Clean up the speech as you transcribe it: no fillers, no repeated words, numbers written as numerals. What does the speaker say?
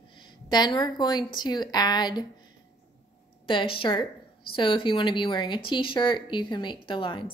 Then we're going to add the shirt. So if you want to be wearing a t-shirt, you can make the lines.